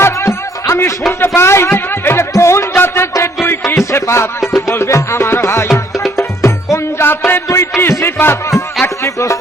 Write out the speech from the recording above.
আমি শুনতে পাই, এই যে কোন জাতেতে দুইটি সেপাত, বলবে আমার ভাই, কোন জাতে দুইটি সিফাত? একটি প্রশ্ন।